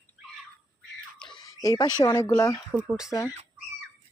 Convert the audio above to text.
এই পাশে অনেকগুলা ফুল ফুটছে।